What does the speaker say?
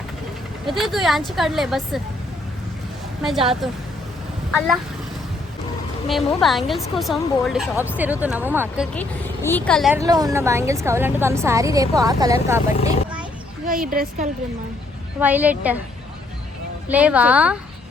అయితే తూ యాంచి కడలే బస్ మే జాతు అల్లా. మేము బ్యాంగిల్స్ కోసం బోల్డ్ షాప్స్ తిరుగుతున్నాము. మా అక్కకి ఈ కలర్లో ఉన్న బ్యాంగిల్స్ కావాలంటే తన శారీ రేపు ఆ కలర్ కాబట్టి. ఇగో ఈ డ్రెస్ కలర్. వైలెట్ లేవా?